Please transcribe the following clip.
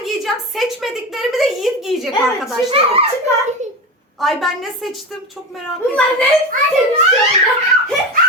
Giyeceğim. Seçmediklerimi de Yiğit giyecek arkadaşlar. Şimdi çıkar. Ay ben ne seçtim çok merak ettim. Bunlar hepsi senin şu anda.